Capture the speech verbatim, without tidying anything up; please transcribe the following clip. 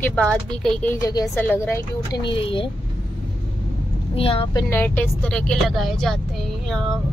के बाद भी कई कई जगह ऐसा लग रहा है कि उठ नहीं रही है। यहाँ पे नेट इस तरह के लगाए जाते हैं। यहाँ।